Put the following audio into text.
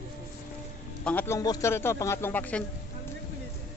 Pangatlong booster ito, pangatlong vaccine.